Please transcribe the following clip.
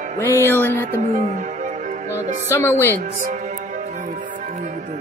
Wailing at the moon, while the summer winds blow through the